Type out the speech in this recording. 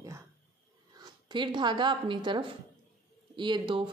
फिर धागा अपनी तरफ, ये दो।